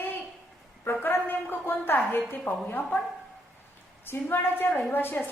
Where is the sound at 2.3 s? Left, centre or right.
Left.